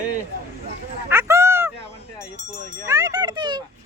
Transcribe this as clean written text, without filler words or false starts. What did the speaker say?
आकू, काय करते?